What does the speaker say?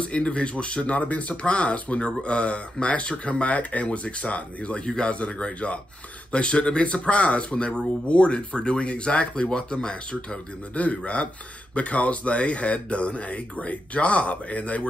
Individuals should not have been surprised when their master come back and was excited. He was like, you guys done a great job. They shouldn't have been surprised when they were rewarded for doing exactly what the master told them to do, right? Because they had done a great job and they were